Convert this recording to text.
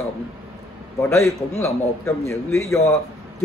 Và đây cũng là một trong những lý do.